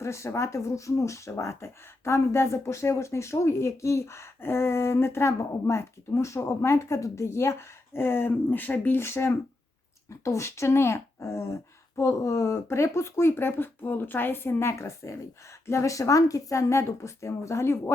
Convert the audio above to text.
Пришивати вручну зшивати. Там йде запошивочний шов, який не треба обметки, тому що обметка додає ще більше товщини припуску, і припуск виходить некрасивий. Для вишиванки це недопустимо. Взагалі в